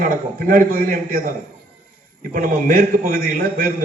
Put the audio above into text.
நடக்கும். பின்னாடி பகுதியில் எம்டியாக தான் இருக்கும். இப்போ நம்ம மேற்கு பகுதியில் பேருந்து.